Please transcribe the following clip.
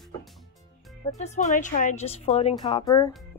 But this one I tried just floating copper.